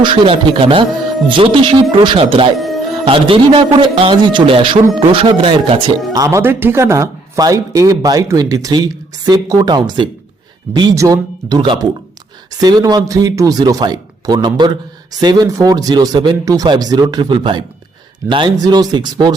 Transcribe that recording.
সেরা ঠিকানা জ্যোতিষী প্রসাদ রায়। আর দেরি না করে আজই চলে আসুন প্রসাদ রায়ের কাছে। আমাদের ঠিকানা 5A/23, Sepco Township, B Zone, Durgapur 713205। Phone number 7407250555, 9064।